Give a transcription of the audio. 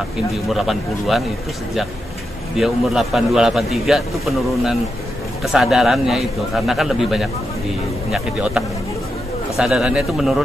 Makin di umur 80-an itu sejak dia umur 82, 83 itu penurunan kesadarannya itu, karena kan lebih banyak di penyakit di otak. Kesadarannya itu menurun.